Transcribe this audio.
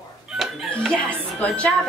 Yes, good job.